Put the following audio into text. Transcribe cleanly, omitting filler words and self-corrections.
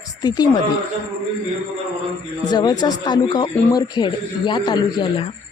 स्थितीमध्ये जवळचाच तालुका उमरखेड या तालुक्याला.